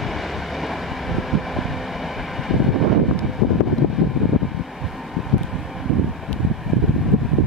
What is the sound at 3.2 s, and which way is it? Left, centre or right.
Vehicle, centre.